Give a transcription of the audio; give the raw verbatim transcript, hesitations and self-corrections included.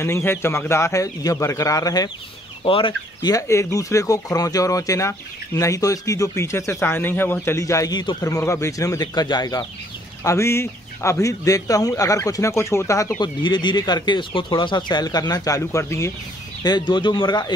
है, चमकदार है, यह बरकरार रहे और यह एक दूसरे को खरोंचे वरोंचे ना, नहीं तो इसकी जो पीछे से शाइनिंग है वह चली जाएगी, तो फिर मुर्गा बेचने में दिक्कत जाएगा। अभी अभी देखता हूँ, अगर कुछ ना कुछ होता है तो कुछ धीरे धीरे करके इसको थोड़ा सा सेल करना चालू कर देंगे। जो जो मुर्गा।